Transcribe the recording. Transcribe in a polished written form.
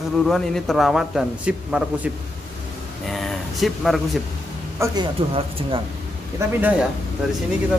Keseluruhan ini terawat dan sip markusip. Nah, sip markusip. Oke, aduh harus jengkang. Kita pindah ya. Dari sini kita